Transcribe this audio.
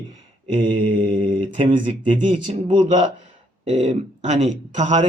temizlik dediği için burada hani taharet.